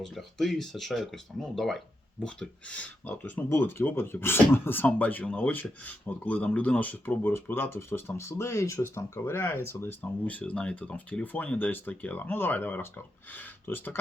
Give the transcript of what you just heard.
Розлягтися, ще якось там, ну давай, бухти. Да, тобто, ну, були такі випадки, просто сам бачив на очі, от коли там людина щось пробує розповідати, хтось там сидить, щось там ковиряється, десь там в усі, знаєте, там в телефоні десь таке, там, ну давай, давай, розказуй. Тобто така.